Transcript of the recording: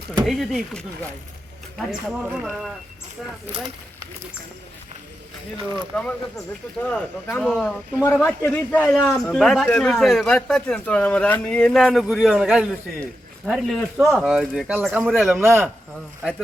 এই যে দেখি কুদ্দুস ভাই গাড়ি সাফ করে। তোমার বাচ্চা বেঁচে আইলাম, তুমি বাচ্চা বাইক পাচ্ছেন তো আমার, আমি এনে আনো ঘুরি গাড়ি লুছি। গাড়ি লইছো? হয় যে কাল্লা কামড়ে এলাম না।